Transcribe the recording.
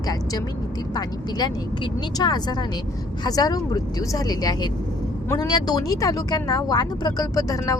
जमिनीतील पाणी पिल्याने किडनीच्या आजाराने हजारो मृत्यू झालेले आहेत. म्हणून या दोन्ही तालुक्यांना वान प्रकल्प धरणावर.